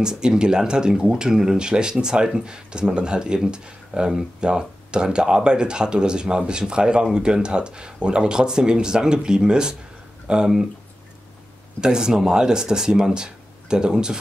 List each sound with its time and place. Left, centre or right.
0.0 s speech: centre
11.8 s speech: centre